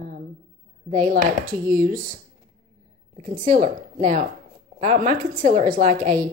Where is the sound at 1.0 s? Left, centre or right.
Right.